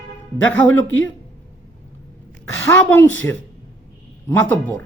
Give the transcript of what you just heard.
দেখা হলো কি খা বংশের মাতব্বর।